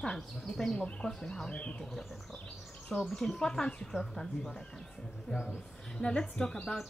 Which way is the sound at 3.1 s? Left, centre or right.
Centre.